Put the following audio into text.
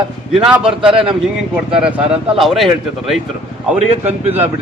ದಿನಾ ಬರ್ತಾರೆ, ನಮ್ಗೆ ಹಿಂಗೆ ಹಿಂಗೆ ಕೊಡ್ತಾರೆ ಸರ್ ಅಂತ ಅವರೇ ಹೇಳ್ತಿರ್ತಾರೆ ರೈತರು. ಅವರಿಗೆ ಕನ್ಫ್ಯೂಸ್ ಆಗ್ಬಿಡ್ತಾರೆ.